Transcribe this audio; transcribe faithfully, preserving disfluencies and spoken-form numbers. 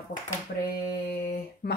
Pues compré más.